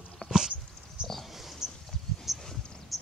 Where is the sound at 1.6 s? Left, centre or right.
Centre.